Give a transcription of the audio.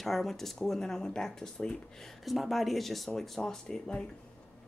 I went to school, and then I went back to sleep because my body is just so exhausted. Like,